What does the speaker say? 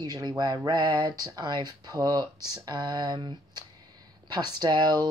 Usually wear red. I've put pastel.